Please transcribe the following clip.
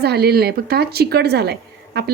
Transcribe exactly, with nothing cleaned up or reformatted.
झालेला नाही, फक्त हा चिकट झाला आहे. आपल्या.